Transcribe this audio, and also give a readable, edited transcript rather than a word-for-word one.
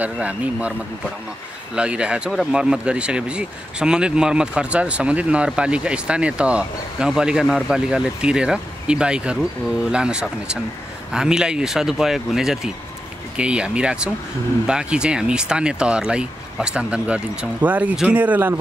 गरेर हामी मर्मतमा पठाउन लागिरहेका छौँ र मर्मत गरिसकेपछि सम्बन्धित मर्मत खर्च सम्बन्धित नगरपालिका, स्थानीय तह, गाउँपालिका, नगरपालिकाले तिरेर यी बाइकहरू लान सक्नेछन्। हामीलाई सदुपयोग हुने जति केही हामी राख्छौँ, बाँकी चाहिँ हामी स्थानीय तहहरूलाई हस्तान्तरण गरिदिन्छौँ। उहाँहरूले किनेर लानु।